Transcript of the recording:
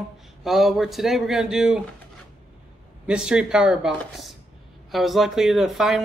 Where today we're going to do Mystery Power Box. I was lucky to find